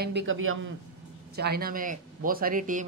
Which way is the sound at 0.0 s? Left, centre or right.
Right.